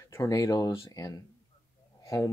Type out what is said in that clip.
Tornadoes and home.